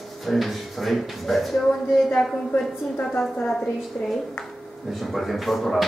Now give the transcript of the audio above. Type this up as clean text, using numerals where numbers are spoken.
33B. De unde, dacă împărțim toată asta la 33. Deci împărțim totul la